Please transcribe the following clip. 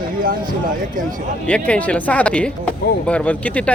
ही 80ला, 81ला. 81ला. सहा ती. हो. बरं बरं किती?